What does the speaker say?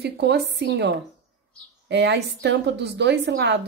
Ficou assim, ó. É a estampa dos dois lados.